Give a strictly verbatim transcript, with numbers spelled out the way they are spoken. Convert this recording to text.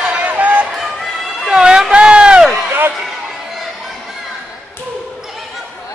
Go, Amber! Dougie.